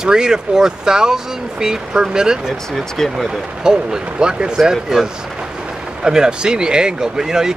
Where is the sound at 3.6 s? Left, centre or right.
Centre.